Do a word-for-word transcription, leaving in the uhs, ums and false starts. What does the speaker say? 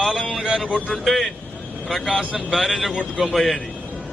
కాలం గాని కొట్టుంటే ప్రకాశం బ్యారేజ్ కొట్టుకోబోయేది.